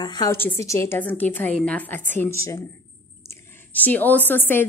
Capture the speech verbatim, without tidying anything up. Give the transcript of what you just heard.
How Juicy J doesn't give her enough attention. She also said.